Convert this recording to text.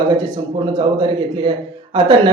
भागाची संपूर्ण जबाबदारी घेतली आहे. आता.